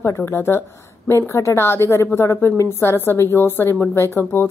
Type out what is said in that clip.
பட்டுள்ளது. மின் கட்டண அதிகரிப்பு தொடர்பில் மின்சார சபை யோசனை முன்வைக்கும் போது.